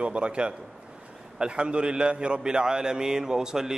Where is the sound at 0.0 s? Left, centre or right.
Right.